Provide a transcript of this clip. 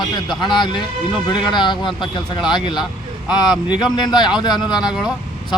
ಮತ್ತು ಹಣ ಆಗಲಿ ಇನ್ನೂ ಬಿಡುಗಡೆ ಆಗುವಂಥ ಕೆಲಸಗಳಾಗಿಲ್ಲ. ಆ ನಿಗಮದಿಂದ ಯಾವುದೇ ಅನುದಾನಗಳು.